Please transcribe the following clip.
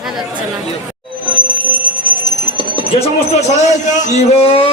যে সমস্ত সন্ন্যাসীরা। শিব।